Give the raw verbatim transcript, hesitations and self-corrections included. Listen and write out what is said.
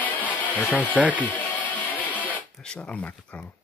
Here comes Becky. Shut up, Michael Cole.